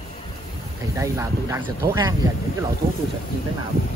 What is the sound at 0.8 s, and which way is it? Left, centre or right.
Speech, centre.